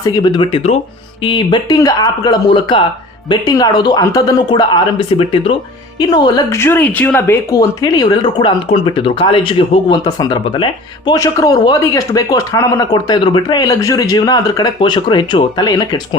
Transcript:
ಆಸೆಗೆ ಬಿದ್ದುಬಿಟ್ಟಿದ್ರು. ಈ ಬೆಟ್ಟಿಂಗ್ ಆ್ಯಪ್ಗಳ ಮೂಲಕ ಬೆಟ್ಟಿಂಗ್ ಆಡೋದು ಅಂಥದ್ದನ್ನು ಕೂಡ ಆರಂಭಿಸಿ ಬಿಟ್ಟಿದ್ರು. ಇನ್ನು ಲಕ್ಸುರಿ ಜೀವನ ಬೇಕು ಅಂತ ಹೇಳಿ ಇವರೆಲ್ಲರೂ ಕೂಡ ಅಂದ್ಕೊಂಡು ಬಿಟ್ಟಿದ್ರು. ಕಾಲೇಜಿಗೆ ಹೋಗುವಂತ ಸಂದರ್ಭದಲ್ಲೇ ಪೋಷಕರು ಅವ್ರ ಓದಿಗೆ ಎಷ್ಟು ಬೇಕೋ ಅಷ್ಟು ಹಣವನ್ನು ಕೊಡ್ತಾ ಇದ್ರು. ಬಿಟ್ರೆ ಲಕ್ಸುರಿ ಜೀವನ ಅದ್ರ ಕಡೆ ಪೋಷಕರು ಹೆಚ್ಚು ತಲೆಯನ್ನು ಕೆಡಿಸ್ಕೊಂಡು.